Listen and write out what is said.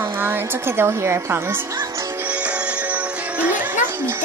On. It's okay, they'll hear, I promise. You might not be.